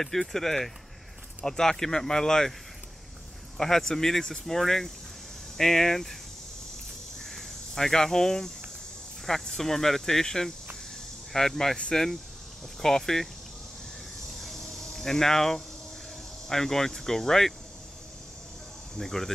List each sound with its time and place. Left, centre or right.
0.0 s speech: centre
3.5 s speech: centre
7.2 s snake: centre
9.2 s speech: centre
14.2 s cricket: centre
16.4 s speech: centre
18.9 s speech: centre